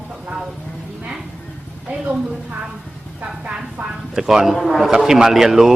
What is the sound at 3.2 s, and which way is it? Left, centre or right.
Speech, right.